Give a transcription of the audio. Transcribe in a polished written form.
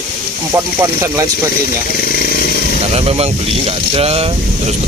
Empon-empon dan lain sebagainya. Karena memang beli nggak ada, terus.